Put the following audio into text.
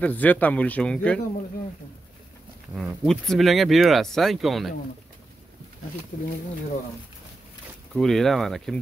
Ziyod ham bo'lishi mumkin. Ziyod ham bo'lishi mumkin. 30 millionga beraverasiz, ikkovini. Mana shu ikkalasini beraveraman. Ko'ringlar mana kim.